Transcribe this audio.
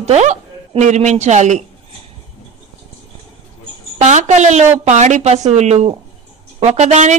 నిర్మించాలి. పాకలలో పాడి పశువులు ఒకదాని.